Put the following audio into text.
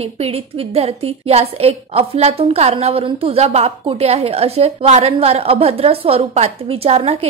पीडित विद्यार्थी यास एक अफलातून कारणावरून तुझा बाप कुठे आहे असे वारंवार अभद्र स्वरूपात विचारणा केली.